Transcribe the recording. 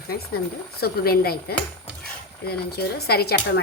Friends, ನಮ್ಮದು ಸೊಪ್ಪು ಬೆಂದಾಯ್ತು. ಇದನ್ನೊಂಚೂರು ಸರಿ ಚಪ್ಪೆ.